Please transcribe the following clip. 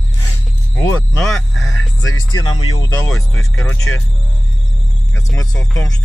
Вот, но завести нам ее удалось. То есть, короче, смысл в том, что